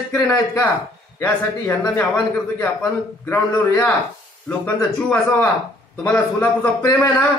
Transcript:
शेतकरी नाहीत का? यासाठी यांना मी आवाहन करतो की आपण ग्राउंडवर या, लोकांचा जीव वाचवा. तुम्हाला सोलापूरचा प्रेम आहे ना?